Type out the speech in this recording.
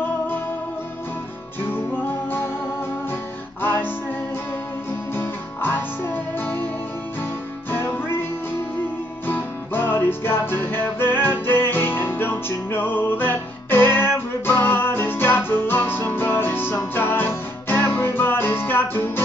To what I say, everybody's got to have their day, and don't you know that everybody's got to love somebody sometime? Everybody's got to.